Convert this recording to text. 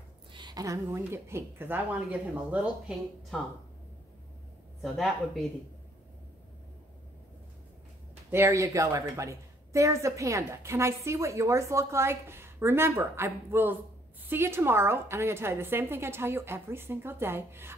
And I'm going to get pink because I want to give him a little pink tongue. So that would be the, there you go, everybody. There's a panda. Can I see what yours look like? Remember, I will see you tomorrow, and I'm going to tell you the same thing I tell you every single day.